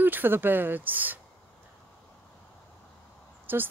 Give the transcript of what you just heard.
Food for the birds. Does